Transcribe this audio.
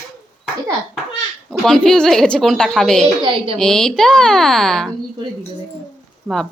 এটা ও কনফিউজ হয়ে গেছে কোনটা খাবে। এইটা। এইটা। কি করে দিল দেখো। বাবা।